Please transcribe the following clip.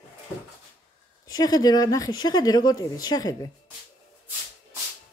შეხედე რა, ნახე, შეხედე როგორ ტირის, შეხედე.